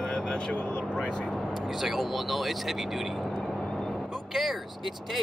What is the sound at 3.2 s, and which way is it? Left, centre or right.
Vehicle, centre.